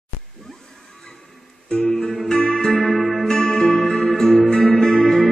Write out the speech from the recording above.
(no speech)